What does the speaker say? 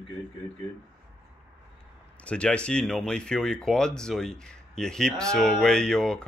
Good, good, good. So Jace, do you normally feel your quads or your hips or where your